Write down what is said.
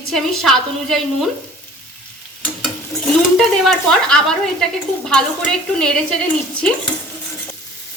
আমি স্বাদ অনুযায়ী নুন। নুনটা দেওয়ার পর আবারও এটাকে খুব ভালো করে একটু নেড়ে চেড়ে নিচ্ছি।